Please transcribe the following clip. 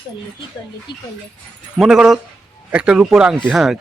করলে কি করলে কি করলে? মনে করো একটা রূপোর আংটি, হ্যাঁ।